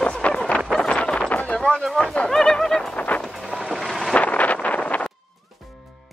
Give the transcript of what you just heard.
Rhino, rhino, rhino! Rhino, rhino.